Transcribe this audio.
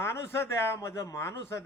माणूस द्या मज माणूस.